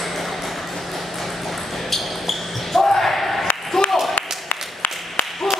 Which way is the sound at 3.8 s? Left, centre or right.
Centre.